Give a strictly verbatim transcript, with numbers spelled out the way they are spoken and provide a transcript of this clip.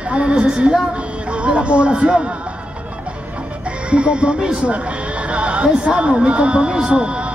A la necesidad de la población. Mi compromiso es sano, mi compromiso.